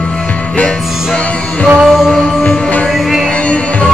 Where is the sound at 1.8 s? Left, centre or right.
Centre.